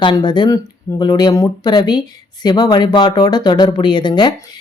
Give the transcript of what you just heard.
காண்பது உங்களுடைய முற்பிறவி சிவ வழிபாட்டோட தொடர்புடையதுங்க.